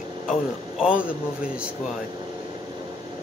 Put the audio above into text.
I want all the move in the squad.